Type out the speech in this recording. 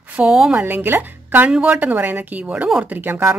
Form അല്ലെങ്കിൽ convert എന്ന് പറയുന്ന കീവേഡും ഓർത്തിരിക്കാം. കാരണം